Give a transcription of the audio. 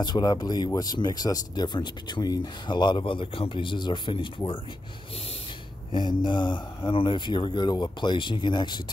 That's what I believe what makes us the difference between a lot of other companies is our finished work. And I don't know if you ever go to a place you can actually